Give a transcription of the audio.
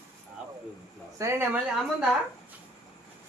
సరేనా, మళ్ళీ అమ్ముందా?